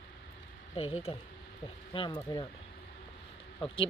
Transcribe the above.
ได้คือกัน งามบ่พี่น้อง เอากิ๊บ